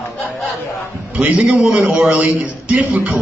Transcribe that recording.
Pleasing a woman orally is difficult.